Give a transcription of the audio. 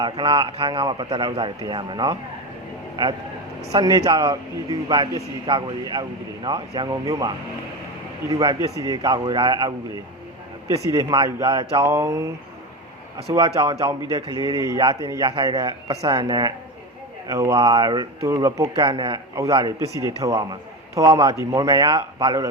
ခဏအခန်း9မှာပတ်သက်တဲ့ဥစ္စာတွေသင်ရမယ်နော်အဲစနစ်ကြတော့ပြည်သူပိုင်ပစ္စည်းကာကွယ်ရေးအဥပဒေနော်ရန်ကုန်မြို့မှာပြည်သူပိုင်ပစ္စည်းတွေကာကွယ်ထားတဲ့အဥပဒေပစ္စည်းတွေမှာယူထားတဲ့အကျောင်းအစိုးရကျောင်းအကျောင်းပြီးတဲ့ကလေးတွေရတင်ရထိုက်တဲ့ပိုက်ဆံနဲ့ဟိုဟာသူ report card နဲ့ဥစ္စာတွေပစ္စည်းတွေထုတ်အောင်မှာဒီမော်လမြိုင်ကဘာလို့လဲ။